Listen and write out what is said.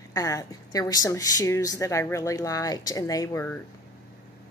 There were some shoes that I really liked, and they were